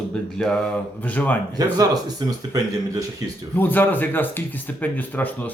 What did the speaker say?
Для виживання. Як зараз із цими стипендіями для шахістів? Ну от зараз якраз кількість стипендій страшно.